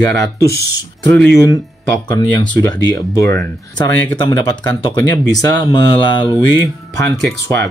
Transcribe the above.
300 triliun token yang sudah di burn. Caranya kita mendapatkan tokennya bisa melalui PancakeSwap.